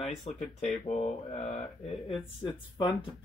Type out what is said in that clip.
Nice looking table. It's fun to